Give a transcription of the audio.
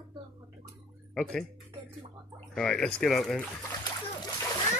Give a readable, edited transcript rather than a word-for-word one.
Okay. All right, let's get up then.